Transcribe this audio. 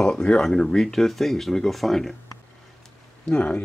Oh, here, I'm going to read the things. Let me go find it. No,